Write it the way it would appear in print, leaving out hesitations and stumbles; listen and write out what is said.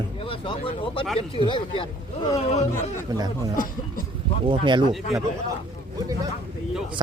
26,700 ซื้อเลยเกียรติ เป็นไง โอ้ แม่ลูกนะครับ